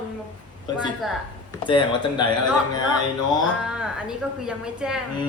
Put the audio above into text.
เพิ่นสิ ว่าจะ แจ้งว่าจังใดอะไรยังไงเนาะ อันนี้ก็คือยังไม่แจ้ง